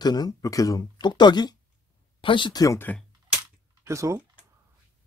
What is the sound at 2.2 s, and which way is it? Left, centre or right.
Speech, left.